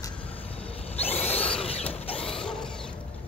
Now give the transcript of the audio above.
(no speech)